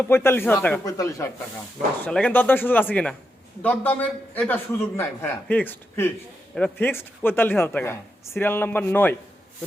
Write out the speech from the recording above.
45,000 টাকা। 45,000 টাকা। মাশাআল্লাহ, এখানে দরদাম সুযোগ আছে কিনা? দরদামের এটা সুযোগ নাই ভাইয়া। ফিক্সড। ফিক্সড। এটা ফিক্সড 45,000 টাকা। হ্যাঁ। Serial number 9।